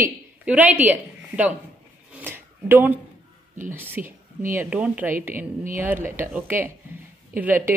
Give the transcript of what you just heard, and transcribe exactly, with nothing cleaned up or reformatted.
You write here down. Don't see near, don't write in near letter, okay? You write.